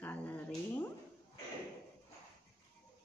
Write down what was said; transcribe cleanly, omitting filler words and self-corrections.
Coloring.